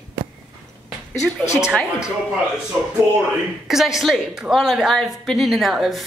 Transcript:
It just makes you tired. My co-pilot is so boring. Because I sleep. I've been in and out of